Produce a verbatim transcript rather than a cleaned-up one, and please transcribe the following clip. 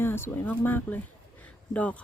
สวยมากๆเลย ดอก